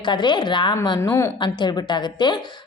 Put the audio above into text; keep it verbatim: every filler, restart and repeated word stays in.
ರಾಮನು ಅಂತ ಹೇಳ್ಬಿಟ್ಟಾಗುತ್ತೆ.